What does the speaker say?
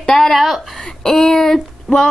That out. And well,